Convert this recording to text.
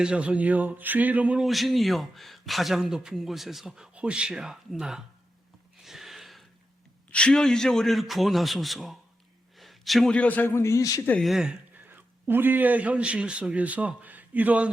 자손이여, 주의 이름으로 오신 이여, 가장 높은 곳에서 호시아나. 주여, 이제 우리를 구원하소서. 지금 우리가 살고 있는 이 시대에 우리의 현실 속에서 이러한